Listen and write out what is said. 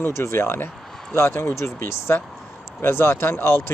Ucuz yani. Zaten ucuz bir hisse. Ve zaten 6.